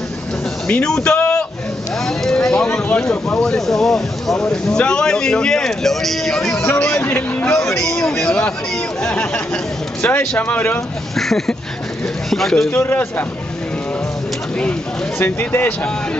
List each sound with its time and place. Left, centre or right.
0.7 s speech: centre
6.5 s a man's voice: left
7.5 s a man's voice: left
8.0 s speech: centre; by 10.8 s left
11.1 s speech: centre
12.7 s a man's voice: left
15.2 s speech: left